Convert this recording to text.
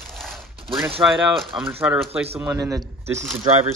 We're gonna try it out. I'm gonna try to replace the one in the, this is the driver's